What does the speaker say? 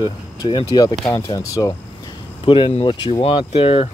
To empty out the contents. So put in what you want there.